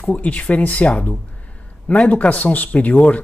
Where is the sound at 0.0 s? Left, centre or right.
Left.